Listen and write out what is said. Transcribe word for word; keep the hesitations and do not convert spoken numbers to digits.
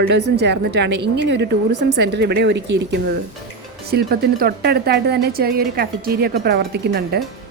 ഹോൾഡേഴ്സും ചേർന്നിട്ടാണ് ഇങ്ങനെയൊരു tourism centre ഇവിടെ ഒരുക്കിയിരിക്കുന്നത്. ശില്പത്തിന് തൊട്ടടുത്തായിട്ട് തന്നെ ചെറിയൊരു കഫറ്റീരിയ ഒക്കെ പ്രവർത്തിക്കുന്നുണ്ട്.